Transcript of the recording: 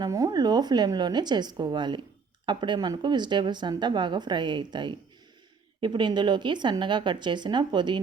మనము లో ఫ్లేమ్లోనే చేసుకోవాలి. అప్పుడే మనకు వెజిటేబుల్స్ అంతా బాగా ఫ్రై అవుతాయి. ఇప్పుడు ఇందులోకి సన్నగా కట్ చేసిన పుదీనా.